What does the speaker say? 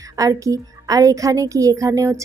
আর কি। আর এখানে কি, এখানে হচ্ছে।